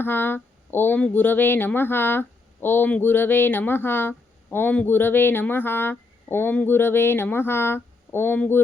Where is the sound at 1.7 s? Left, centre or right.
Left.